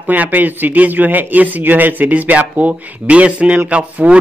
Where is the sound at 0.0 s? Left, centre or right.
Right.